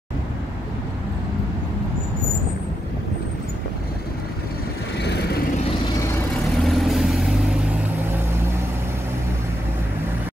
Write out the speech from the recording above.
(no speech)